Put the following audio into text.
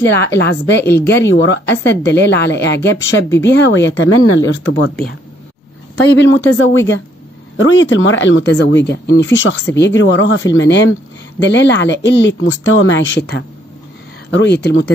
العزباء الجري وراء أسد دلالة على إعجاب شاب بها ويتمنى الارتباط بها. طيب المتزوجة، رؤية المرأة المتزوجة إن في شخص بيجري وراها في المنام دلالة على قلة مستوى معيشتها. رؤية.